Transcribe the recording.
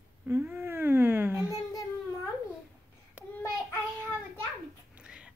And then the mommy. And I have a daddy.